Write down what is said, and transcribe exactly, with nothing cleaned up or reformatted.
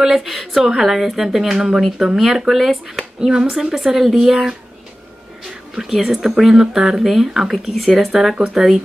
So, ojalá que estén teniendo un bonito miércoles. Y vamos a empezar el día porque ya se está poniendo tarde, aunque quisiera estar acostadita.